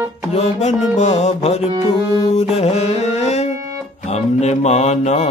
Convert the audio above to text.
जो बनवा भरपूर है। हमने माना।